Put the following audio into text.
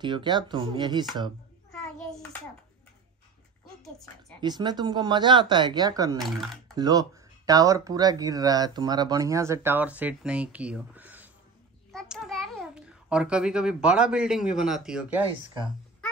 हो क्या तुम यही सब? हाँ, यही सब। ये कैसे हो जाएगा? इसमें तुमको मजा आता है क्या करने में? लो, टावर पूरा गिर रहा है तुम्हारा, बढ़िया से टावर सेट नहीं की हो। और कभी कभी बड़ा बिल्डिंग भी बनाती हो क्या इसका?